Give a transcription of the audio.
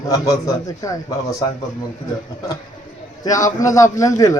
बाबा ते काय? बाबा सांगतात मग तुझ्या. ते आपलंच आपल्याला दिलं.